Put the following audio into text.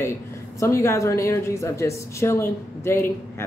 Some of you guys are in the energies of just chilling, dating, having